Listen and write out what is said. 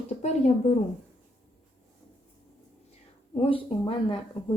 Тепер я беру, ось у мене.